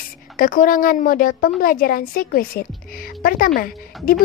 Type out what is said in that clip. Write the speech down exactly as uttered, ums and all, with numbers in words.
Kekurangan model pembelajaran Sekuesit. Pertama,